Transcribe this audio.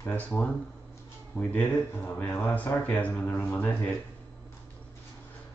Best one. We did it. Oh man, a lot of sarcasm in the room on that hit.